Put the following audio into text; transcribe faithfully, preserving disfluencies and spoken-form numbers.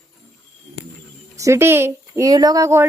Sweety, ये लोग का गोल्ड।